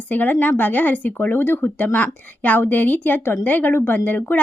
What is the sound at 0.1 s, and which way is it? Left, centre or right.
A woman's voice, left.